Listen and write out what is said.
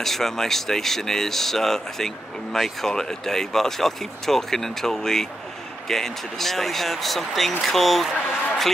That's where my station is, so I think we may call it a day, but I'll keep talking until we get into the station. Now we have something called